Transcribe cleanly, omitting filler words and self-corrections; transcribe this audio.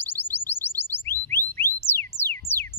(no speech)